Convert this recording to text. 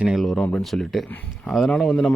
பிரச்சனைகள் வரும் அப்படின்னு சொல்லிட்டு. அதனால் வந்து நம்ம.